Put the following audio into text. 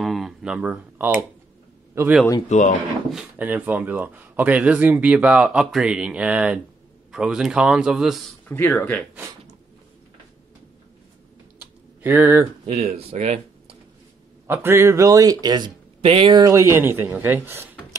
Number. It'll be a link below and info below. Okay, this is gonna be about upgrading and pros and cons of this computer. Okay. Here it is, okay? Upgradability is barely anything, okay?